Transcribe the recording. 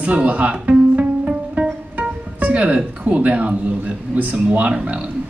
It's a little hot. So you gotta cool down a little bit with some watermelon.